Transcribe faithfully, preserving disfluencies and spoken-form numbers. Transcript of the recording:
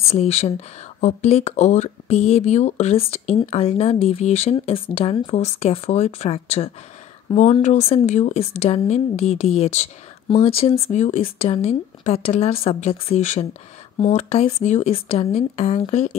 Lesion. Oblique or P A view wrist in ulnar deviation is done for scaphoid fracture. Von Rosen view is done in D D H. Merchant's view is done in patellar subluxation. Mortise view is done in ankle.